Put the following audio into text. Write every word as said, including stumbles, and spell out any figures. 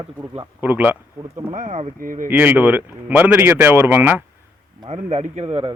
கொடுக்கலாம். கொடுக்கலாம். கொடுத்தோம்னா அதுக்கு ஈல்டு வரும். மருந்தடிக்க தேவை வருமாங்கண்ணா? மருந்து அடிக்கிறது வராது.